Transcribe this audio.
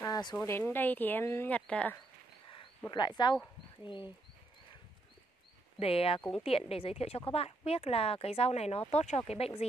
Xuống đến đây thì em nhặt một loại rau thì để cũng tiện để giới thiệu cho các bạn biết là cái rau này nó tốt cho cái bệnh gì.